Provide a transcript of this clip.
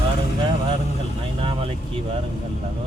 வாருங்க வாருங்கள், நைனாமலைக்கு வாருங்கள். அதோ.